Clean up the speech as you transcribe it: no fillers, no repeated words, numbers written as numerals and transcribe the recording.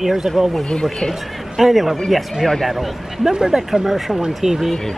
Years ago when we were kids. Anyway, yes, we are that old. Remember that commercial on TV?